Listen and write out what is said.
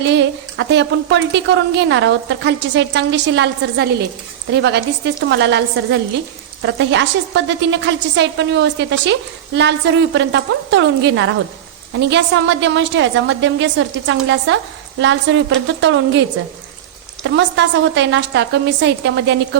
आता हे आपण पलटी करून घेणार आहोत. तर खालची साईड चांगलीशी लालसर झालेली आहे. तर हे बघा, दिसतेच तुम्हाला लालसर झालेली. तर आता हे अशाच पद्धतीने खालची साईड पण व्यवस्थित अशी लालसर होईपर्यंत आपण तळून घेणार आहोत. आणि गॅस हा मध्यमच ठेवायचा, मध्यम गॅसवरती चांगलं असं लालसर होईपर्यंत तळून घ्यायचं. तर मस्त असा होत आहे नाश्ता कमी साहित्यामध्ये आणि कमी.